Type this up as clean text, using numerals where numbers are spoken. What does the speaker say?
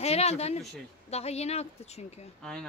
Herhalde anne şey. Daha yeni aktı çünkü. Aynen.